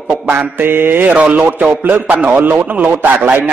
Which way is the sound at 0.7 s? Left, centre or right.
Right.